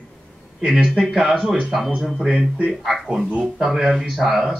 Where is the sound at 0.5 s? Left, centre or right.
Centre.